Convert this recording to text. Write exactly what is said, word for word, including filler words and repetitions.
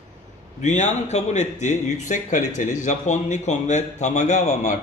Dünyanın kabul ettiği yüksek kaliteli Japon Nikon ve Tamagawa marka.